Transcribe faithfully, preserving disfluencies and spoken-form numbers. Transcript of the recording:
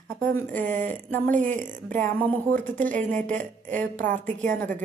അപ്പം നമ്മൾ ഈ ബ്രാഹ്മ മുഹൂർത്തത്തിൽ എഴുന്നേറ്റ് പ്രാർത്ഥിക്കുക എന്നൊക്കെ.